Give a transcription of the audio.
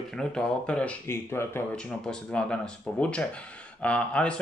Minuta opereš i to je to, većinom posle 2 dana se povuče. Ali sve.